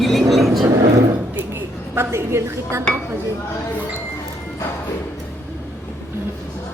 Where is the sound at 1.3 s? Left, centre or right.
Right.